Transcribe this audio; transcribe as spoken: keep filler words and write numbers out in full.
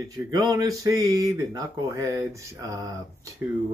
You're going to see the knuckleheads uh, to.